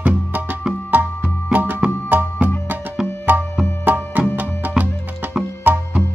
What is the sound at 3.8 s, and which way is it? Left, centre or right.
Music, right.